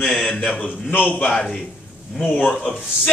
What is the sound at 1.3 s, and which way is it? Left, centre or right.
A man's voice, centre.